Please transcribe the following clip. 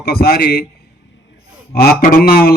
ఒకసారి అక్కడున్న.